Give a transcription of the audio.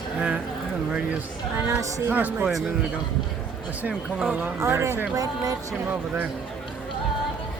I don't know where he is. I not see number Passed by a two. minute ago. I see him coming along Oh, oh, there. I see him, there, wait, wait. See him over there.